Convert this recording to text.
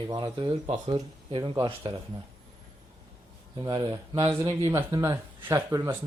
Eyvanıdır, baxır evin qarşı tərəfinə. Deməli, mənzilin qiymətini mən şərh bölməsində.